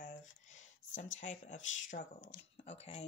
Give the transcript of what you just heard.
Some type of struggle, okay?